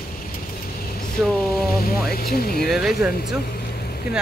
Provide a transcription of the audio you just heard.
सो म एकछिन हिँडेरै जान्छु। किन।